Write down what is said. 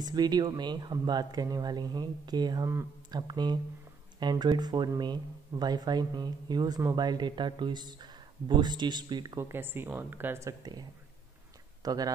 इस वीडियो में हम बात करने वाले हैं कि हम अपने एंड्रॉयड फ़ोन में वाईफाई में use mobile data to boost speed को कैसे ऑन कर सकते हैं। तो अगर